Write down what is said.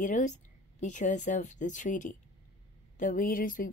Leaders because of the treaty. The leaders.